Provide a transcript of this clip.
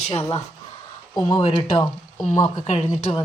ഇൻഷാ അല്ലാ ഉമ്മ വരട്ടോ. ഉമ്മ ഒക്കെ കഴിഞ്ഞിട്ട്.